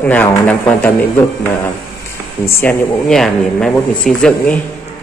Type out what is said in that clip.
Nào đang quan tâm lĩnh vực mà mình xem những mẫu nhà mình mai mốt mình xây dựng ấy.